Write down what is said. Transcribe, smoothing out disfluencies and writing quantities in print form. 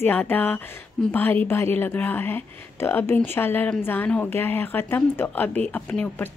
ज़्यादा भारी भारी लग रहा है। तो अब इंशाल्लाह रमज़ान हो गया है ख़त्म, तो अभी अपने ऊपर।